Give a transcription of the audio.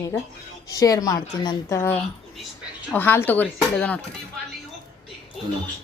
ಈಗ ಶೇರ್ ಮಾಡ್ತೀನಂತ. ಹಾಲು ತಗೋರಿ, ಇಲ್ಲದ ನೋಡ್ರಿ.